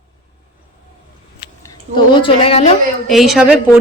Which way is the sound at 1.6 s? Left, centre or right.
Centre.